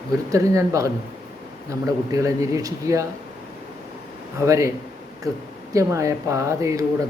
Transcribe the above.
ഒരുത്തരും ഞാൻ പറഞ്ഞു, നമ്മുടെ കുട്ടികളെ നിരീക്ഷിക്കുക, അവരെ കൃത്യമായ പാതയിലൂടെ.